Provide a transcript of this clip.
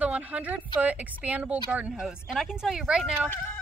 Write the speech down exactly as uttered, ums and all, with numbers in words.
The one hundred foot expandable garden hose. And I can tell you right now,